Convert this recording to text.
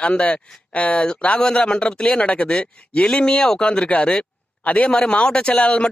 அந்த ராகவேந்திரா மன்றத்திலேயே நடக்குது. எளிமையா உட்கார்ந்துருக்காரு. அதே மாதிரி மாவட்ட செயலாளர்.